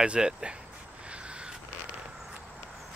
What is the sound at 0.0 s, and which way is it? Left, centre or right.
Speech, centre.